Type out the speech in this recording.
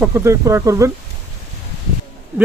পক্ষ থেকে ক্রয় করবেন।